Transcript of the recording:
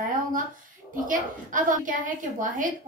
आया होगा, ठीक है। अब हम क्या है कि वाहिद।